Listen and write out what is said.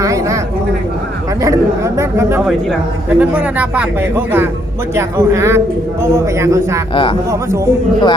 ายนะ คันแม่น เอาไว้ทีหลัง คันแม่นมรณภาพไปเขาก็บ่แจกข้าวหา บ่ไปอยากข้าวสาก บ่มาส่ง คือว่